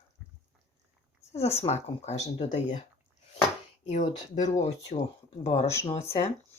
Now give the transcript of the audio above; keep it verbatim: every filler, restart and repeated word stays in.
Це за смаком кожен додає. І от беру оцю борошно оце.